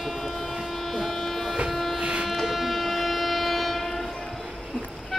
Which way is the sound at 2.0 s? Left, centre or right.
Right.